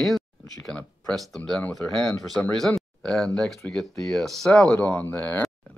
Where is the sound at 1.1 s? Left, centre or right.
Centre.